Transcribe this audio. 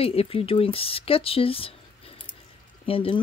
If you're doing sketches, and in